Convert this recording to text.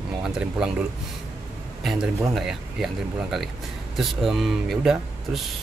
Mau anterin pulang dulu. Anterin pulang nggak ya? Ya anterin pulang kali. Terus ya udah, terus.